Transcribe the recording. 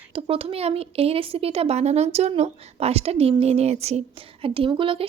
তো প্রথমে আমি এই রেসিপিটা বানানোর জন্য 5টা ডিম নিয়ে নিয়েছি, আর ডিমগুলোকে